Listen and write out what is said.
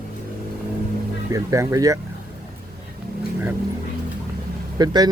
เปลี่ยนแปลงไปเยอะ นะครับ เป็นไป